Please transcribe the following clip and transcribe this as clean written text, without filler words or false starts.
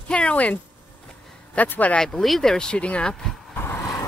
Heroin. That's what I believe they were shooting up.